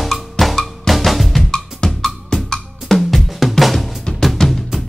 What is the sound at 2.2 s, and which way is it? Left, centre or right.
Music, centre.